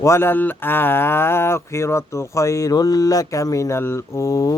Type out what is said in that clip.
ওয়ালাল আখিরাতু খায়রুল লাকা মিনাল।